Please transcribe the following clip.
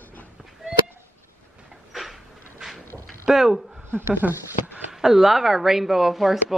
Boo. I love our rainbow of horse